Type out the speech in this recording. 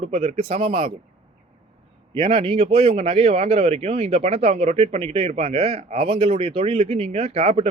கொடுப்பதற்கு சமமாகும். ஏன்னா நீங்கள் போய் உங்கள் நகையை வாங்குற வரைக்கும் இந்த பணத்தை அவங்க ரொட்டேட் பண்ணிக்கிட்டே இருப்பாங்க. அவங்களுடைய தொழிலுக்கு நீங்கள் கேபிட்டல்.